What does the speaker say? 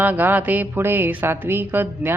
गाते पुढे सात्विक.